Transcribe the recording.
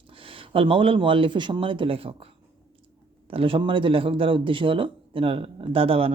আল মাউলাল মুআল্লিফ, সম্মানিত লেখক। তাহলে সম্মানিত লেখক দ্বারা উদ্দেশ্য হলো তেনার দাদা বা।